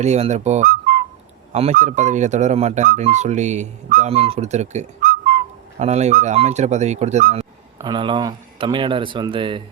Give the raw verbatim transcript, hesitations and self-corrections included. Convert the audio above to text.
வெளியே வந்தப்போ அமைச்சர் பதவியில் தொடர மாட்டேன் அப்படின்னு சொல்லி ஜாமீன் கொடுத்துருக்கு. ஆனாலும் இவர் அமைச்சர் பதவி கொடுத்ததுனால ஆனாலும் தமிழ்நாடு அரசு வந்து.